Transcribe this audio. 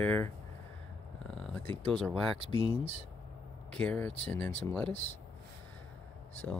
I think those are wax beans, carrots, and then some lettuce. So.